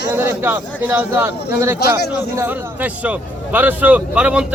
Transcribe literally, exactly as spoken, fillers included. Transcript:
তিন হাজার একা, তিন হাজার, তিন হাজার একা, তিন হাজার, চারশো, বারোশো, বারো পঞ্চাশ।